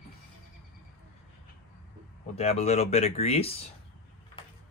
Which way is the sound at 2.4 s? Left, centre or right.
Centre.